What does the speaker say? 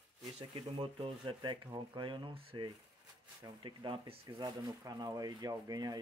Esse aqui do motor Zetec Rocam eu não sei. Então vou ter que dar uma pesquisada no canal aí de alguém aí.